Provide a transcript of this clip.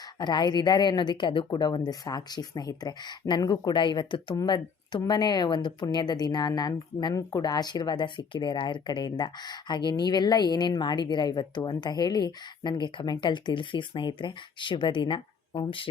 ರಾಯರಿದ್ದಾರೆ ಅನ್ನೋದಕ್ಕೆ ಅದು ಕೂಡ ಒಂದು ಸಾಕ್ಷಿ ಸ್ನೇಹಿತರೆ. ನನಗೂ ಕೂಡ ಇವತ್ತು ತುಂಬ ತುಂಬಾ ಒಂದು ಪುಣ್ಯದ ದಿನ. ನನಗೆ ಕೂಡ ಆಶೀರ್ವಾದ ಸಿಕ್ಕಿದೆ ರಾಯರ ಕಡೆಯಿಂದ. ಹಾಗೆ ನೀವೆಲ್ಲ ಏನೇನು ಮಾಡಿದ್ದೀರಾ ಇವತ್ತು ಅಂತ ಹೇಳಿ ನನಗೆ ಕಮೆಂಟಲ್ಲಿ ತಿಳಿಸಿ ಸ್ನೇಹಿತರೆ. ಶುಭ ದಿನ. ಓಂ ಶ್ರೀ.